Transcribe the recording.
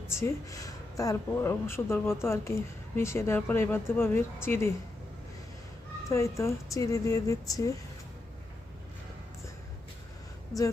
তারপর সুন্দর মতো আর কি মিশিয়ে নেওয়ার পরে এবার দেবো আমি চিনি। তো এই তো চিনি দিয়ে দিচ্ছি।